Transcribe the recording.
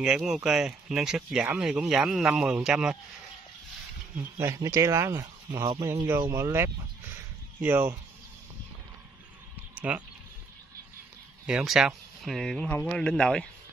Vậy cũng ok, năng suất giảm thì cũng giảm 5-10% thôi. Đây nó cháy lá nè, mà hộp nó vẫn vô mà nó lép vô đó thì không sao, thì cũng không có đến đổi.